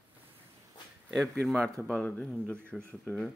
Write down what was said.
Ev bir mərtəbəlidir, hündür kürsüdür.